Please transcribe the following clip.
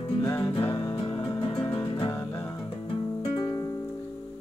La la la la.